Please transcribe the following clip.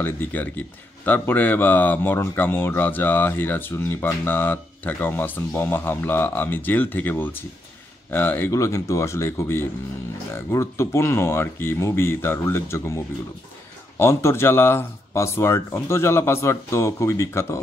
সালের দিকে আর কি। তারপরে বা মরণ কামড়, রাজা, হীরাচুন্নি পান্না, ঠেকাও মাস্তান, বোমা হামলা, আমি জেল থেকে বলছি, এগুলো কিন্তু আসলে খুবই গুরুত্বপূর্ণ আর কি মুভি, তার উল্লেখযোগ্য মুভিগুলো। অন্তর্জালা পাসওয়ার্ড, অন্তর্জালা পাসওয়ার্ড তো খুবই বিখ্যাত।